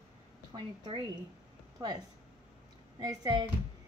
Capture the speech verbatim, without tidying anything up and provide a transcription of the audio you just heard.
twenty-three plus. They said.